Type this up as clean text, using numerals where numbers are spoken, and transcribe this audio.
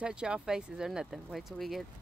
Touch y'all faces or nothing. Wait till we get.